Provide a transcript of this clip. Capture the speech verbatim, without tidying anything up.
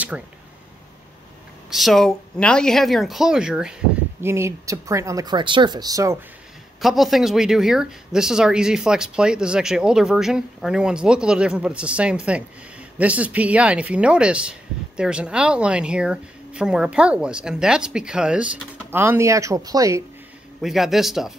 Screen. So now you have your enclosure, you need to print on the correct surface. So a couple things we do here. This is our EasyFlex plate. This is actually an older version. Our new ones look a little different, but it's the same thing. This is P E I, and if you notice, there's an outline here from where a part was, and that's because on the actual plate, we've got this stuff.